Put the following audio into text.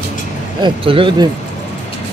Eto ljudi.